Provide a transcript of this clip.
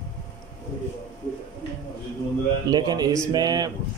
लेकिन इसमें।